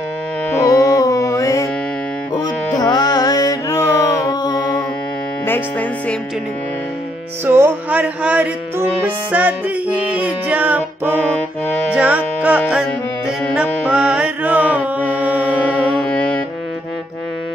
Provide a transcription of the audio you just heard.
होए उद्धारो। Next line same tuning. सो हर हर तुम सद ही जापो, जा का अंत न पारो।